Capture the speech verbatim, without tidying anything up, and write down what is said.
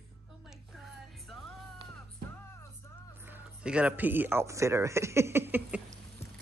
Oh my god. Stop! Stop! Stop! Stop! You got a P E outfit already.